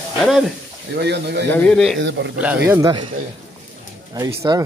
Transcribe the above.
A ver, Ahí va llegando, ahí va llegando. ya viene la vianda. Ahí está.